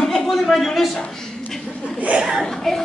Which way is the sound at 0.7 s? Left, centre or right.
Centre.